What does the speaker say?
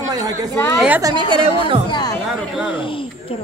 Ella también quiere uno. Claro, claro.